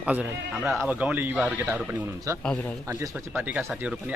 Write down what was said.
हजुर। हाम्रा अब गाउँले युवाहरू केटाहरू पनि हुनुहुन्छ। हजुर। अनि त्यसपछि पार्टीका साथीहरू पनि।